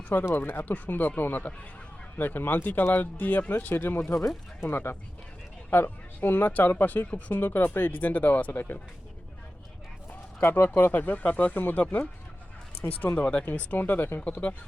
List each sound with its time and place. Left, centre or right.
0.1 s speech: left
7.9 s speech: left
8.5 s speech: left
10.1 s speech: left
12.8 s speech: left
13.1 s speech: left
13.7 s speech: left
14.2 s speech: left